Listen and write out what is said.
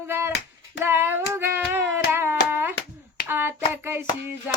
घरा, जाऊ घरा, आता कैशी.